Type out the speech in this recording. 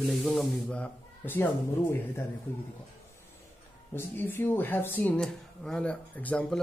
ꯂꯩꯕ ꯉꯝꯃꯤꯕ, ꯃꯁꯤ ꯌꯥꯝꯅ ꯃꯔꯨ ꯑꯣꯏ ꯍꯥꯏꯇꯥꯔꯦ ꯑꯩꯈꯣꯏꯒꯤꯗꯤꯀꯣ꯫ ꯃꯁꯤ if you have seen, ꯃꯥꯅ ꯑꯦꯛꯖꯥꯝꯄꯜ꯫